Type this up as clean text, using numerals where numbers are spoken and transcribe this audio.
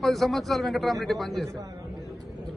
10 సంవత్సరాలు వెంకటరామరెడ్డి పనిచేశారు.